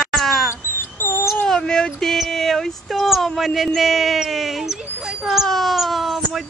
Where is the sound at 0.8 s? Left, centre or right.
Left.